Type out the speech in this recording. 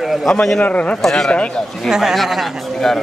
Ah, mañana ranas, patitas. Sí, mañana.